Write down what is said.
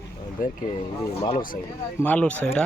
బేర్కి ఇది మాలూరు సైడ్. మాలూరు సైడా?